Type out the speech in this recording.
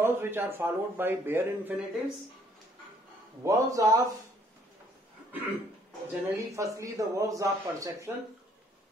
Verbs which are followed by bare infinitives. Verbs of generally, firstly the verbs of perception.